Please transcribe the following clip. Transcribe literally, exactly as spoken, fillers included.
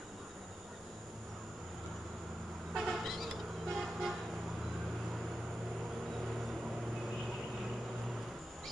(no speech)